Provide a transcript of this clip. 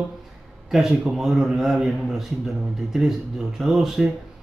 Calle Comodoro Rivadavia número 193, de 8 a 12.